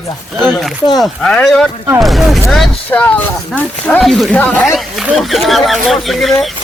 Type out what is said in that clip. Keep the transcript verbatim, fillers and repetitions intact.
এই ওঠ। এই শালা। এই শালা।